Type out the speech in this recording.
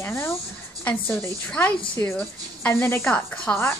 And so they tried to, and then it got caught.